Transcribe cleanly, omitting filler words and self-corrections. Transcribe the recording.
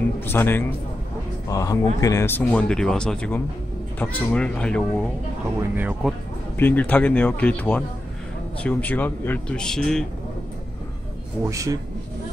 부산행 항공편에 승무원들이 와서 지금 탑승을 하려고 하고 있네요. 곧 비행기를 타겠네요. 게이트 1. 지금 시각 12시 50.